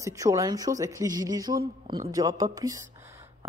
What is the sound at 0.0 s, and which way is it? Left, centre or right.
A woman's voice, centre.